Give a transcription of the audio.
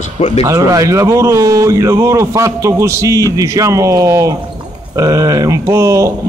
Allora, il lavoro fatto così, diciamo, un po'